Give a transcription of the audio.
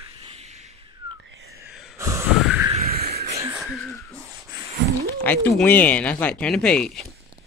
I threw wind. I was like, turn the page.